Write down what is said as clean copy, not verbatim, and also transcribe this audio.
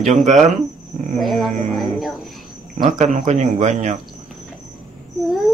Panjang kan? Makan makan yang banyak.